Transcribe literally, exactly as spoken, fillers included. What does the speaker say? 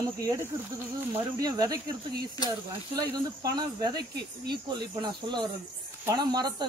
நமக்கு எடுக்கிறதுக்கு மறுபடியும் விதைக்கிறதுக்கு ஈஸியாக இருக்கும். ஆக்சுவலாக இது வந்து பனை விதைக்கு ஈக்குவல். இப்போ நான் சொல்ல வர்றது பனை மரத்தை.